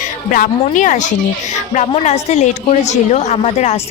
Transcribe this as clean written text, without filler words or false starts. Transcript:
ব্রাহ্মণই আসেনি, ব্রাহ্মণ আসতে লেট করেছিল, আমাদের আসতে।